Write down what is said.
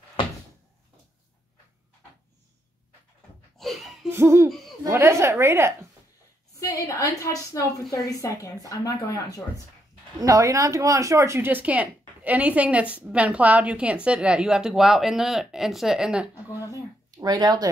What is it? Read it. Sit in untouched snow for 30 seconds. I'm not going out in shorts. No, you don't have to go out in shorts. You just can't. Anything that's been plowed, you can't sit at. You have to go out in the and sit in the. I'm going out there. Right out there.